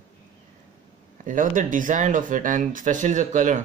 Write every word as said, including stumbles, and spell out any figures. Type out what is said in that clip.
I love the design of it and especially the color.